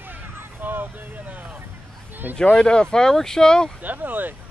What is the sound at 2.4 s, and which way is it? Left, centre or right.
Speech, left.